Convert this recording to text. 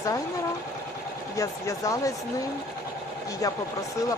Дизайнера, я зв'язалась з ним і я попросила.